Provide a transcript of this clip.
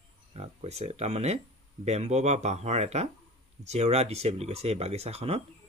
কৈছে। তাৰমানে বেম্ব' বা বাঁহৰ এটা জেওৰা দিছে বুলি কৈছে এই বাগিচাখনত।